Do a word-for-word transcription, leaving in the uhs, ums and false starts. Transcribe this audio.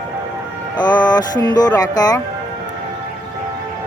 আহ, সুন্দর আঁকা।